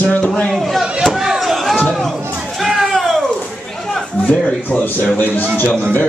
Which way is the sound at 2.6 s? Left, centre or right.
Centre.